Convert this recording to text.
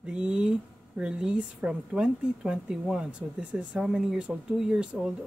The release from 2021. So this is how many years old? 2 years old.